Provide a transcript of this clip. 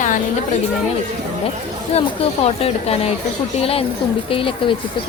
ആനേന്റെ പ്രതിമേനെ വെച്ചിട്ടുണ്ട്. ഇത് നമുക്ക് ഫോട്ടോ എടുക്കാനായിട്ട് കുട്ടികളെ അതിന്റെ തുമ്പിക്കൈയിലൊക്കെ വെച്ചിട്ട്.